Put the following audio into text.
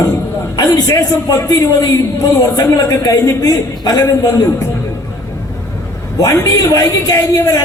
അതിനുശേഷം 10, 20, 30 വർഷങ്ങളൊക്കെ കഴിഞ്ഞിട്ട് പലരും വന്നു. വണ്ടിയിൽ വൈകി കയറിയവരല്ല.